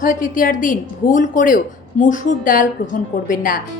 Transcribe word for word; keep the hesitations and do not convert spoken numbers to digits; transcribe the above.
অক্ষয় তৃতীয়ার দিন ভুল করেও মুসুর ডাল গ্রহণ করবেন না।